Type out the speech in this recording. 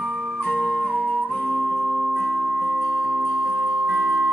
(no speech)